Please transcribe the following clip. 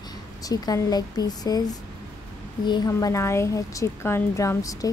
Chicken leg pieces. ये हम बना रहे हैं chicken drum stick.